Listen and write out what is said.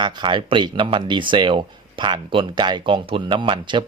ขายปลีกน้ำมันดีเซล ผ่านกลไกกองทุนน้ำมันเชื้อ